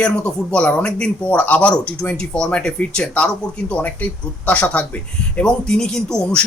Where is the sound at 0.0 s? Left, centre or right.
Centre.